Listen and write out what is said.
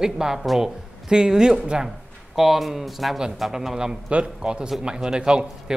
X3 Pro. Thì liệu rằng con Snapdragon 855 Plus có thực sự mạnh hơn hay không? Thì